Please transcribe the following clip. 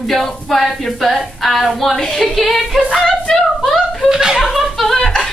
Don't wipe your butt. I don't want to kick it, because I don't want pooping on my foot.